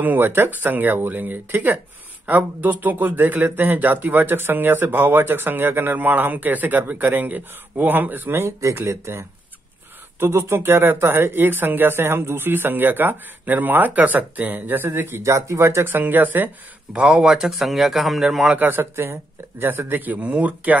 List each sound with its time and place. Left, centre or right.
0.0 s speech: right
8.4 s speech: right
15.9 s speech: right
16.9 s a man's voice: centre
18.6 s speech: right